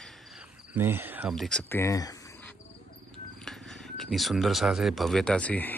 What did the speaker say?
में आप देख सकते हैं कितनी सुंदर सा से भव्यता से।